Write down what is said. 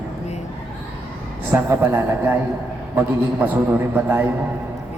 Saan ka ba lalagay? Magiging masunurin ba tayo?